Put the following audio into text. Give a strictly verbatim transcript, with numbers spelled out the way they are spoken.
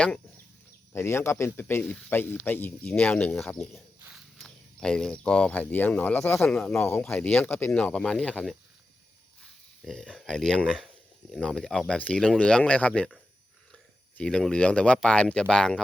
ง ไผ่เลี้ยงก็เป็นเป็นอีกไปอีกไปอีกอีกแนวหนึ่งนะครับนี่ ไผ่กอไผ่เลี้ยงหน่อลักษณะหน่อของไผ่เลี้ยงก็เป็นหน่อประมาณนี้ครับเนี่ย ไผ่เลี้ยงนะ หน่อมันจะออกแบบสีเหลืองๆเลยครับเนี่ย สีเหลืองๆแต่ว่าปลายมันจะบางครับ